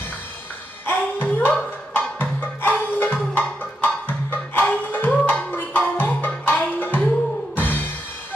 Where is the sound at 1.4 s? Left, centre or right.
Left.